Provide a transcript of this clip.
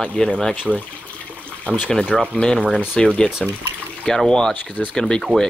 Might get him, actually. I'm just going to drop him in and we're going to see who gets him. Got to watch because it's going to be quick.